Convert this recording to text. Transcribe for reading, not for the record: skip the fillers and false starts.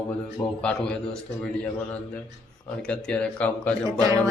બધું બહુ કાઠું છે દોસ્તો વિડીયામાં અંદર, કારણ કે અત્યારે કામકાજ સંભાળવાનું.